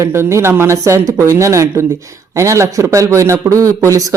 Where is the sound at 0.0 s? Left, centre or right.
Right.